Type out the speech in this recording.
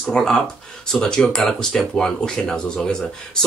Scroll up so that uyoqala ku-step 1 uhle nazo zonke. So.